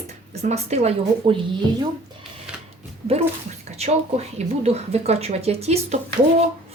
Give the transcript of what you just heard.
Змастила його олією. Беру ось качалку і буду викачувати я тісто по